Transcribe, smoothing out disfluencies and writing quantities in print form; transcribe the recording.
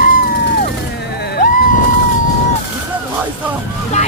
भाई साहब।